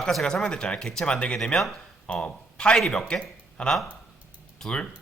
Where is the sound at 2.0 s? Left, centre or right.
Centre.